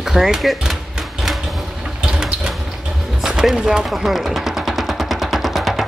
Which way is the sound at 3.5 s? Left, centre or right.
Centre.